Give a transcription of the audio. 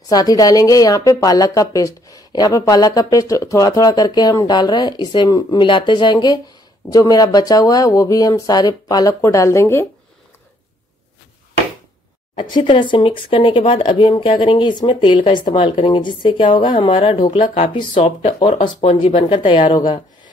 साथ ही डालेंगे यहाँ पे पालक का पेस्ट। यहाँ पे पालक का पेस्ट थोड़ा थोड़ा करके हम डाल रहे हैं, इसे मिलाते जाएंगे। जो मेरा बचा हुआ है वो भी हम सारे पालक को डाल देंगे। अच्छी तरह से मिक्स करने के बाद अभी हम क्या करेंगे, इसमें तेल का इस्तेमाल करेंगे, जिससे क्या होगा, हमारा ढोकला काफी सॉफ्ट और स्पॉन्जी बनकर तैयार होगा।